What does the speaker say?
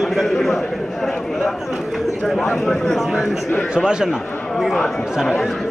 సుభాష్ అన్న సరే.